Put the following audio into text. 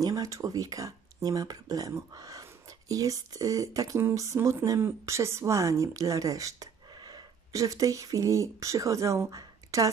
Nie ma człowieka, nie ma problemu. Jest takim smutnym przesłaniem dla reszty, że w tej chwili przychodzą czasy.